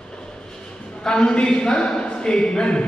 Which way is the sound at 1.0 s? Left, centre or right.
Left.